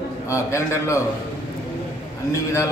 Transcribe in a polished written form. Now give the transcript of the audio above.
ఆ క్యాలెండర్లో అన్ని విధాల.